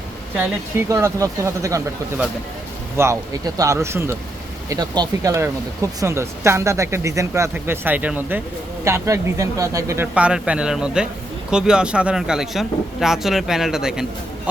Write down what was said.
চাইলে three quarter অথবা ফুল হাতাতে convert করতে পারবেন। ওয়াও, এটা তো আরও সুন্দর। এটা কফি কালারের মধ্যে খুব সুন্দর স্ট্যান্ডার্ড একটা ডিজাইন করা থাকবে শাড়িটার মধ্যে, কাটওয়ার্ক ডিজাইন করা থাকবে এটার পাড়ের প্যানেলের মধ্যে। খুবই অসাধারণ কালেকশন। এটা আঁচলের প্যানেলটা দেখেন।